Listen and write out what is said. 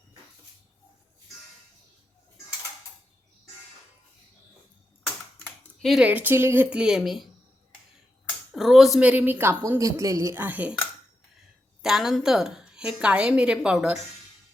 ही red chilli घेतली आहे मी. Rosemary मी कापून घेतलेली आहे. त्यानंतर हे काळे मिरे पावडर.